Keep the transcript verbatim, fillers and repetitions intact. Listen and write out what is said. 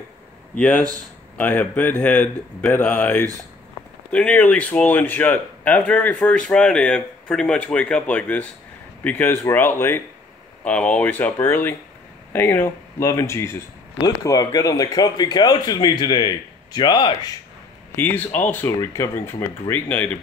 Yes, I have bedhead, bed eyes. They're nearly swollen shut. After every first Friday, I pretty much wake up like this because we're out late. I'm always up early. And, you know, loving Jesus. Look who I've got on the comfy couch with me today, Josh. He's also recovering from a great night of